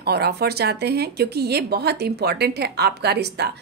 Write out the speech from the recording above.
और ऑफर चाहते हैं, क्योंकि ये बहुत इंपॉर्टेंट है आपका रिश्ता।